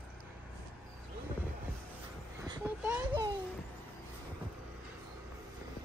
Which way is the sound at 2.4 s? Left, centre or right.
Centre.